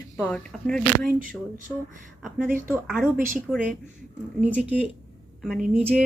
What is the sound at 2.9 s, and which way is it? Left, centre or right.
Speech, centre.